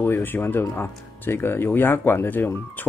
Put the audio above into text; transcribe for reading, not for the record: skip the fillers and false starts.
各位有喜欢这种啊，这个油压管的这种。